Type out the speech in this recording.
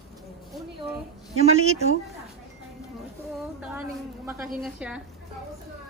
Uni oh. Yung maliit oh. Oh, ito oh, tanganing makahinga siya.